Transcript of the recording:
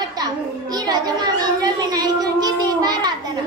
ఈ రోజు మా వీధిలో వినాయకుడికి దీపారాధన.